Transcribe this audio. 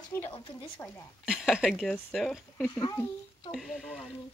Me to open this one next. I guess so. Hi, don't nibble on me.